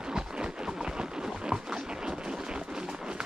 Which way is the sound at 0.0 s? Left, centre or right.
Right.